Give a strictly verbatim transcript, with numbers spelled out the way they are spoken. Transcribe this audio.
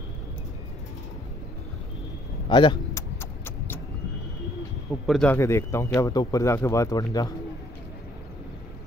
आजा, ऊपर जाके देखता हूँ, क्या पता ऊपर जाके बात बन जा।